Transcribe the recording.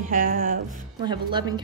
I have 11